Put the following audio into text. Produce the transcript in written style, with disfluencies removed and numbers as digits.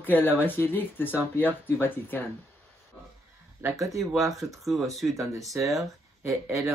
Que la basilique de Saint-Pierre du Vatican. La Côte d'Ivoire se trouve au sud d'un désert et elle est